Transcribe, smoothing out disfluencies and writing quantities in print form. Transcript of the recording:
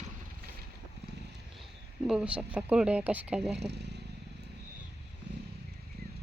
बघू शकता कुरड्या कशा काय झाल्या.